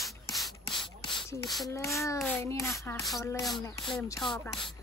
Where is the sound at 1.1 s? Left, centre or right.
Centre.